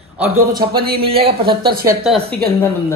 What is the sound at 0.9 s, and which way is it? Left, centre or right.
A man's voice, centre.